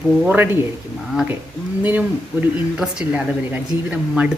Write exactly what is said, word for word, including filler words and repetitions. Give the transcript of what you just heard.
ബോറടിയായിരിക്കും ആകെ, ഒന്നിനും ഒരു ഇൻട്രസ്റ്റ് ഇല്ലാതെ വരിക, ജീവിതം മടുത്തു.